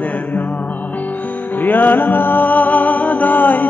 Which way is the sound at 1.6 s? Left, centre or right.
Left.